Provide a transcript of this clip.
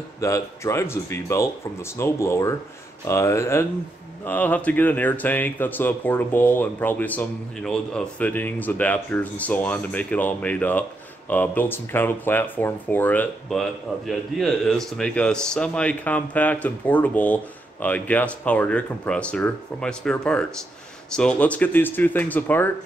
that drives a V-belt from the snowblower. And I'll have to get an air tank that's portable and probably some, you know, fittings, adapters, and so on to make it all made up. Build some kind of a platform for it. But the idea is to make a semi-compact and portable gas-powered air compressor from my spare parts. So let's get these two things apart.